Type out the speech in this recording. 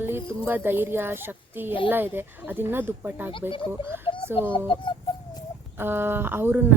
ತುಂಬ ಧೈರ್ಯ, ಶಕ್ತಿ ಎಲ್ಲ ಇದೆ. ಅದಿನ್ನೂ ದುಪ್ಪಟ್ಟಾಗಬೇಕು. ಸೊ ಅವರು.